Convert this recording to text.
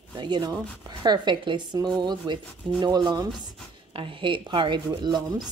You know, perfectly smooth with no lumps. I hate porridge with lumps.